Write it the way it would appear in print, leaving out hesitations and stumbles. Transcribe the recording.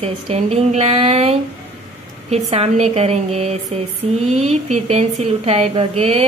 Standing line, फिर सामने करेंगे ऐसे सी, फिर पेंसिल उठाए बगैर।